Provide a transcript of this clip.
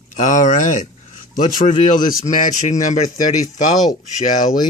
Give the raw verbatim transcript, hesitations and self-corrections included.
All right. Let's reveal this matching number thirty-four, shall we?